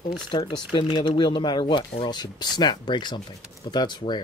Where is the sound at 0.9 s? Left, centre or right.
Left.